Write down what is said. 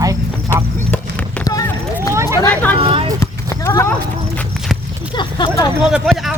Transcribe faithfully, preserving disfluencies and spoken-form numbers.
ไปครับ ออกพอกันเพราะจะเอา